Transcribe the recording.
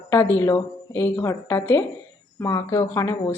দিল, এই ঘরটাতে মাকে ওখানে বসে।